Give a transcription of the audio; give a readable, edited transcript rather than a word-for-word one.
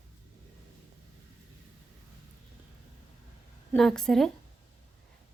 ನಾಲ್ಕು ಸರಿ.